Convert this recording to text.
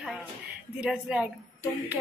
ଧୀରେ ଧୀରେ ଏକଦମ।